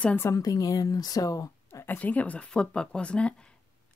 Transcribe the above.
Send something in. So I think it was a flip book, wasn't it?